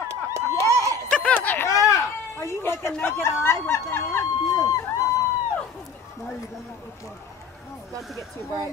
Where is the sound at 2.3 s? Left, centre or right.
Left.